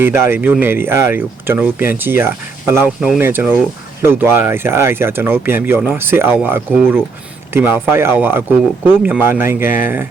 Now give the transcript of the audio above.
ဒေသတွေမြို့နယ်တွေအဲ့ဒါတွေကိုကျွန်တော်တို့ပြန်ကြည့်ရဘယ်လောက်နှုန်းနဲ့ကျွန်တော်တို့လှုပ်သွားတာဆရာအဲ့ဒါဆရာကျွန်တော်တို့ပြန်ပြီးတော့နော်6 hour ago တို့ဒီမှာ5 hour ago ကိုမြန်မာနိုင်ငံ။